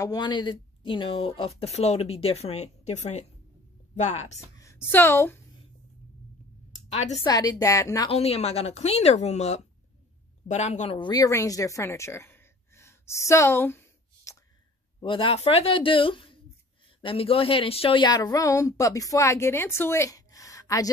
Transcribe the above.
I wanted it, you know, of the flow to be different, different vibes. So I decided that not only am I going to clean their room up, but I'm going to rearrange their furniture. So without further ado, let me go ahead and show y'all the room. But before I get into it, I